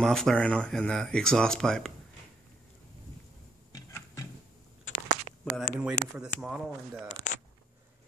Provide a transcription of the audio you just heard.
Muffler and the exhaust pipe. But I've been waiting for this model, and